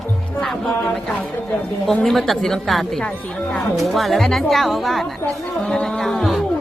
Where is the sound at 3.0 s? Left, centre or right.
Centre.